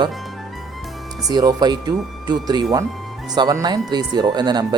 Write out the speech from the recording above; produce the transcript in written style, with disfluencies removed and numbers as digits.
052 231 7930 എന്ന നമ്പർ.